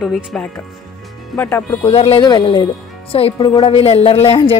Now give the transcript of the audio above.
2 weeks back. But అప్పుడు కుదరలేదు, వెళ్ళలేదు. సో ఇప్పుడు కూడా వీళ్ళు వెళ్ళర్లే అని చెప్పి.